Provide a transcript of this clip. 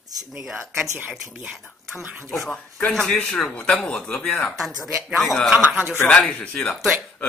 那个甘琦还是挺厉害的，他马上就说，甘琦是我当过我责编啊，当责编，然后他马上就说北大历史系的，对。